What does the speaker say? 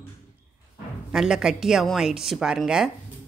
நல்லா கட்டியாகவும் ஆயிடுச்சு பாருங்கள்.